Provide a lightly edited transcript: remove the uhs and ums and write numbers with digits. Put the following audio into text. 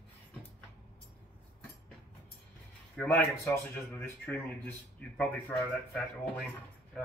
If you're making sausages with this trim, you'd probably throw that fat all in.